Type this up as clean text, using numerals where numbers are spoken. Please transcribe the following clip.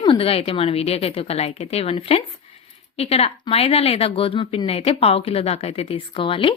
ముందుగా అయితే మన వీడియోకి అయితే ఒక లైక్ అయితే ఇవ్వండి ఫ్రెండ్స్. ఇక్కడ మైదా లేదా గోధుమ పిండి అయితే పావు కిలో దాకా అయితే తీసుకోవాలి.